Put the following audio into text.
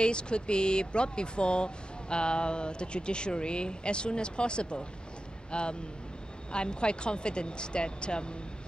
Case could be brought before the judiciary as soon as possible. I'm quite confident that.